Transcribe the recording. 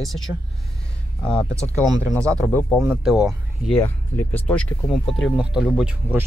Тисячі. 500 км назад робив повне ТО. Є ліпісточки, кому потрібно, хто любить вручну.